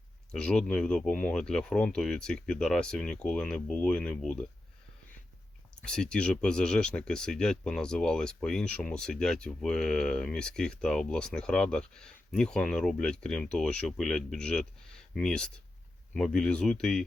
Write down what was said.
Жодної допомоги для фронту від цих підарасів ніколи не було і не буде. Всі ті же ПЗЖшники сидять, поназивались по-іншому, сидять в міських та обласних радах, ніхуя не роблять, крім того, що пилять бюджет міст. Мобілізуйте їх.